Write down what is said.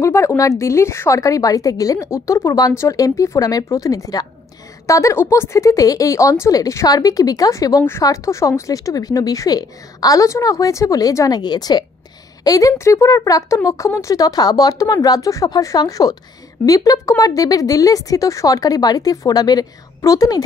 মঙ্গলবার ওনার দিল্লির সরকারি বাড়িতে গেলেন উত্তর পূর্বাঞ্চল এমপি ফোরামের প্রতিনিধিরা। তাদের উপস্থিতিতে এই অঞ্চলের সার্বিক বিকাশ এবং স্বার্থ সংশ্লিষ্ট বিভিন্ন বিষয়ে আলোচনা হয়েছে বলে জানা গিয়েছে। এই দিন ত্রিপুরার প্রাক্তন মুখ্যমন্ত্রী তথা বর্তমান রাজ্যসভার সাংসদ বিপ্লব কুমার দেবের দিল্লি স্থিত সরকারি বাড়িতে ফোরামের প্রতিনিধি।